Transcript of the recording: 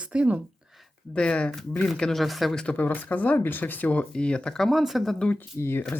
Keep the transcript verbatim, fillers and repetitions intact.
Частину, де Блінкен уже все виступив, розказав, більше всього і атакаманси дадуть, і.